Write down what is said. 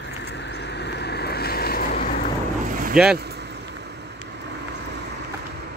Gel.